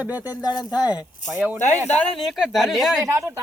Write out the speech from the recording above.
2-3 દાડા થાય. પણ એવું નહીં. ત્રણ દાડે ને એક જ ધાર્યું થાય. પણ લેટ થતું.